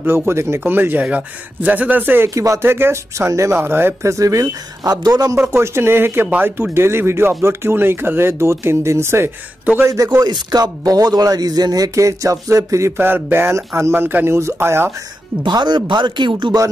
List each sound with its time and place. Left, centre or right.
0.3 s speech: right
2.2 s speech: right
2.6 s speech: right
4.9 s a man's voice: right
5.3 s speech: right
9.8 s speech: right
10.2 s speech: right
12.9 s speech: right
15.4 s speech: right